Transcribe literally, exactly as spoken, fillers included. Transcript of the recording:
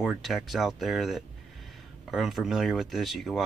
Ford techs out there that are unfamiliar with this, you can watch.